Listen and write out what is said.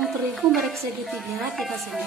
Terigu merek segitiga 3 sendok.